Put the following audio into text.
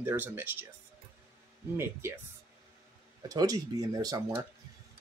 There's a Mischief. Mischief. I told you he'd be in there somewhere.